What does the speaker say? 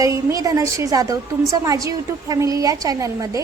मी धनश्री जाधव, तुमचं माझी YouTube family या चॅनलमध्ये.